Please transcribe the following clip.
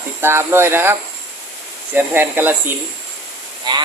ติดตามด้วยนะครับ เซียนแพนกาฬสินธุ์